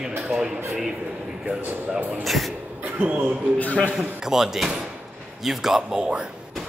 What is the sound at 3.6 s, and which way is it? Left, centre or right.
Speech, left.